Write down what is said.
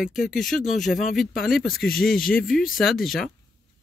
Quelque chose dont j'avais envie de parler parce que j'ai vu ça déjà.